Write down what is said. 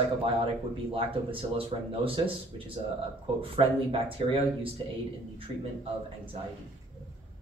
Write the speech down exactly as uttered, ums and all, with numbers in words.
Psychobiotic would be Lactobacillus rhamnosus, which is a, a quote, friendly bacteria used to aid in the treatment of anxiety.